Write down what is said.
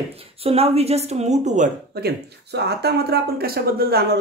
So now we just move toward, okay. So आता मात्र आपण कशाबद्दल जाणार?